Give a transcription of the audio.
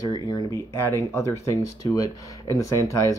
You're going to be adding other things to it, and the sanitizer.